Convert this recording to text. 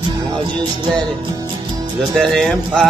I'll just let it, let that empire.